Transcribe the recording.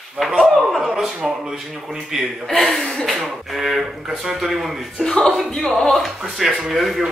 La prossimo lo disegno con i piedi, apposta. Un cassonetto di immondizia. No, di nuovo. Questo che assomiglia di più.